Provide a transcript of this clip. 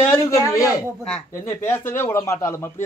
என்னை பேசவே விட மாட்டாலும் அப்படி.